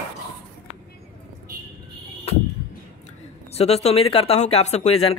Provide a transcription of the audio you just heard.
सो दोस्तों, उम्मीद करता हूँ कि आप सबको ये जानकारी।